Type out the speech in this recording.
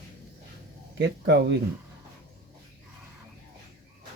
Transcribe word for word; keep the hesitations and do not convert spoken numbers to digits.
เจ็ดเก้าวิ่ง